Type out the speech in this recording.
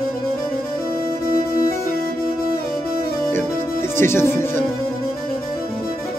Dilkeşe düşeceğim.